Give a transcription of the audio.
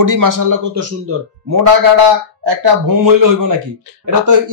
Body মাশাআল্লাহ কত সুন্দর, মোটা গাড়া একটা ভোম হইলে হইব নাকি? এটা তো।